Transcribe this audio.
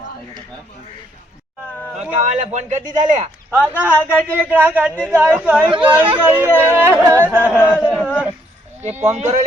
હગાવાલા phone કરી દીધા લે. હગા હગા ટેકરા કરી દીધા, તોય ફોન કરીએ. એક કામ કરો.